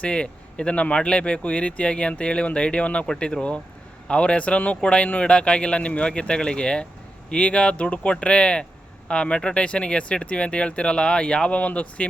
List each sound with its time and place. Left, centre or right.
0.0 s speech: left